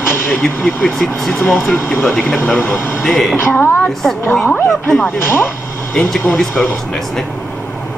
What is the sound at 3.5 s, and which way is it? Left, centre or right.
Speech, left.